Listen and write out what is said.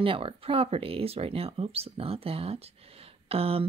Network properties right now. Oops, not that.